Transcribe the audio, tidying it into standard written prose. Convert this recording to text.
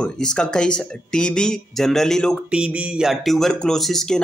इसका कई TB, generally लोग टीबी या ट्यूबरक्लोसिस के।